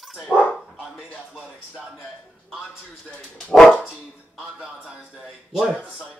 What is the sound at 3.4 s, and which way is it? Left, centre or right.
Speech, centre.